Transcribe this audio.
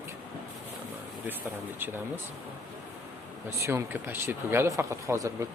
Restoranni ichidamiz. Съёмка почти tugadi, faqat hozir bir.